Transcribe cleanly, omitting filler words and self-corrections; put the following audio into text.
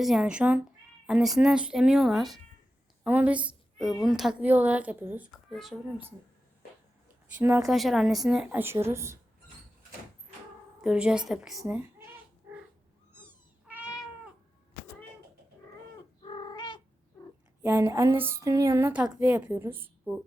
Yani şu an annesinden süt emiyorlar. Ama biz bunu takviye olarak yapıyoruz. Kapıyı açabilir misin? Şimdi arkadaşlar annesini açıyoruz. Göreceğiz tepkisini. Yani anne sütünün yanına takviye yapıyoruz. Bu.